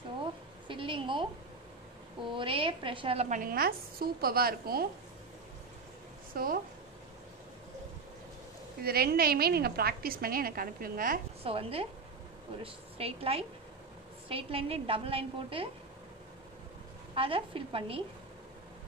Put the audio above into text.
So ஃபில்லிங்கும் ஒரே ப்ரெஷரில் பண்ணிங்கன்னா சூப்பராக இருக்கும். ஸோ இது ரெண்டையுமே நீங்கள் ப்ராக்டிஸ் பண்ணி எனக்கு அனுப்பிடுங்க. ஸோ வந்து ஒரு straight line, straight லைன்லேயே double line போட்டு அதை ஃபில் பண்ணி.